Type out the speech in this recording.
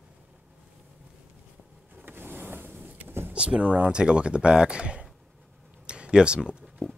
Spin around, take a look at the back. You have some